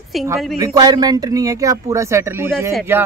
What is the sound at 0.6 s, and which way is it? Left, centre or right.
Speech, centre.